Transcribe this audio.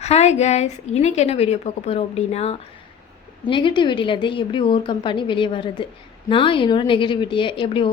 Hi guys, இன்றைக்கி என்ன video பார்க்க போகிறோம் அப்படின்னா, நெகட்டிவிட்டிலேருந்து எப்படி ஓவர் கம் பண்ணி வெளியே வர்றது, நான் என்னோடய நெகட்டிவிட்டியை எப்படி.